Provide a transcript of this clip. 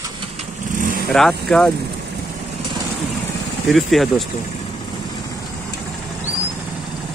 रात का दृश्य है दोस्तों।